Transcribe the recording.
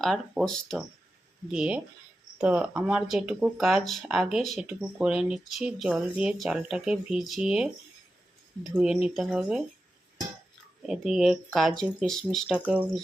আর পোস্ত দিয়ে। তো আমার যেটুকু কাজ আগে সেটুকু করে নিচ্ছি। জল দিয়ে চালটাকে ভিজিয়ে ধুয়ে নিতে হবে। এদিকে কাজু কিশমিশটাকেও।